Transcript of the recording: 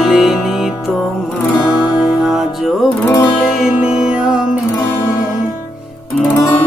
ভুলিনি তোমায়, আজও ভুলিনি আমি। মন।